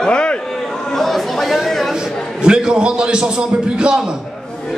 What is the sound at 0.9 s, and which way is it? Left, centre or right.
Speech, centre.